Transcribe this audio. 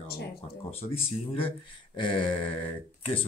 O qualcosa di simile, che